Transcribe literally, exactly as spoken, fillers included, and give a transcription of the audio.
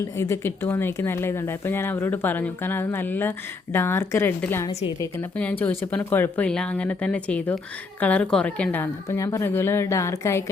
ഇത് കിട്ടുമോയെന്ന് എനിക്ക് നല്ല ഇതുണ്ടായി. അപ്പോൾ ഞാൻ അവരോട് പറഞ്ഞു, കാരണം അത് നല്ല ഡാർക്ക് റെഡിലാണ് ചെയ്തേക്കുന്നത്. അപ്പോൾ ഞാൻ ചോദിച്ചപ്പോൾ കുഴപ്പമില്ല, അങ്ങനെ തന്നെ ചെയ്തു, കളർ കുറയ്ക്കണ്ടെന്ന്. അപ്പോൾ ഞാൻ പറഞ്ഞു ഇതുപോലെ ഡാർക്കായി.